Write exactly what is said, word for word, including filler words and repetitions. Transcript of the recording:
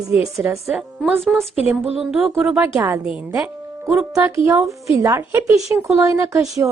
Sırası Mızmız filin bulunduğu gruba geldiğinde gruptaki yavru filler hep işin kolayına kaçıyor.